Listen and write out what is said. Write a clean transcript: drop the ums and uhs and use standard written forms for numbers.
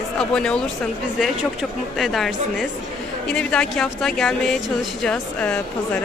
Abone olursanız bizi çok çok mutlu edersiniz. Yine bir dahaki hafta gelmeye çalışacağız pazara.